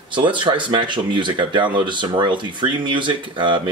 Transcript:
So let's try some actual music. I've downloaded some royalty-free music.